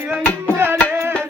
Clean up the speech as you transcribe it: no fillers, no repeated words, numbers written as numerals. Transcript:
Venkatesha.